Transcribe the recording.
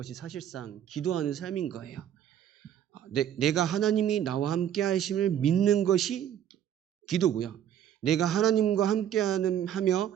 것이 사실상 기도하는 삶인 거예요. 내가 하나님이 나와 함께 하심을 믿는 것이 기도고요. 내가 하나님과 함께하며.